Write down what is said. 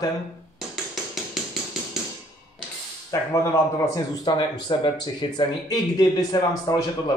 Tak ono vám to vlastně zůstane u sebe přichycený, i kdyby se vám stalo, že tohle